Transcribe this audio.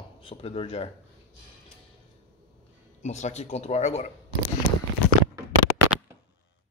Soprador de ar. Vou mostrar aqui contra o ar agora.